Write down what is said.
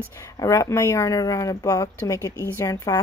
I wrap my yarn around a block to make it easier and faster.